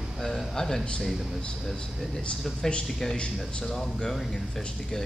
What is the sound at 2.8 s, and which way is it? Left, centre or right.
Speech, centre.